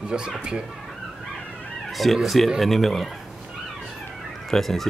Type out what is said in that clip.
It just appeared. See any milk or not? Press and see.